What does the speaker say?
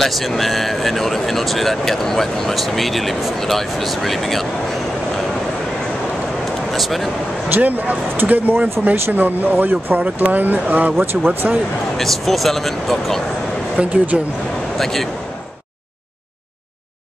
Less in there in order to do that, get them wet almost immediately before the dive has really begun. That's about it. Jim, to get more information on all your product line, what's your website? It's fourthelement.com. Thank you, Jim. Thank you.